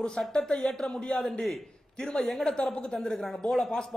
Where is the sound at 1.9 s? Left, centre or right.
Centre.